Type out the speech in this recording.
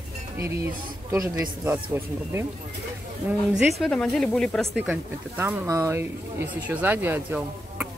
Ирис. Тоже 228 рублей. Здесь в этом отделе более простые конфеты. Там есть еще сзади отдел.